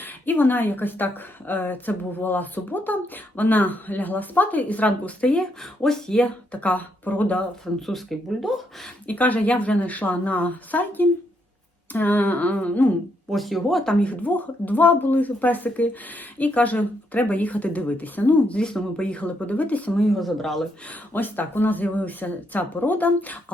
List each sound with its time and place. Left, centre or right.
0.0 s a woman's voice: left
5.2 s speech: left
5.8 s speech: centre
6.2 s a woman's voice: left
7.6 s speech: centre
9.0 s a woman's voice: left
13.3 s speech: centre
14.0 s a woman's voice: left
18.6 s speech: centre
19.1 s a woman's voice: left
20.0 s speech: centre
21.1 s a woman's voice: left